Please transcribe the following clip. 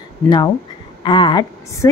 Now add